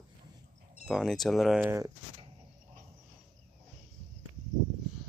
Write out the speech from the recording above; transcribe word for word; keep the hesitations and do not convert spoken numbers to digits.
पानी चल रहा है।